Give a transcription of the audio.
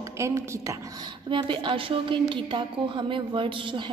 And Gita. अब यहाँ पे अशोक एंड गीता को हमें वर्ड्स जो है।